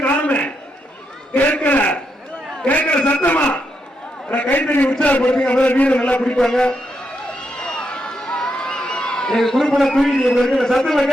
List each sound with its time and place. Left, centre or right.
0.0 s a sound: left
5.0 s a man's voice: left
6.1 s a man's voice: left
6.4 s a man's voice: centre
7.6 s a sound: left
10.6 s a man's voice: centre